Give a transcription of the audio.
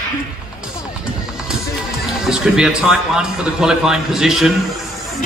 This could be a tight one for the qualifying position.